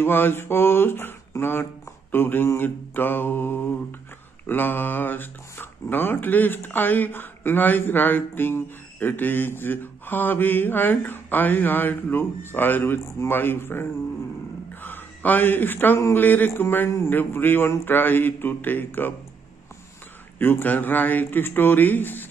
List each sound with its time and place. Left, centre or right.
0.0 s a man's voice: left
20.3 s speech: left